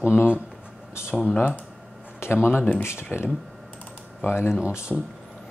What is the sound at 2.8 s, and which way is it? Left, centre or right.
Speech, left.